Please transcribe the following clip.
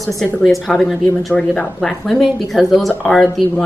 Specifically, it's probably going to be a majority about Black women because those are the